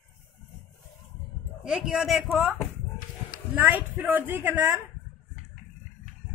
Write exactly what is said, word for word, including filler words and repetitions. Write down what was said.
एक यो देखो लाइट फिरोजी कलर।